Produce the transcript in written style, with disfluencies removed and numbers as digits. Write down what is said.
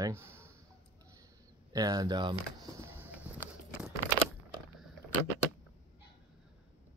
And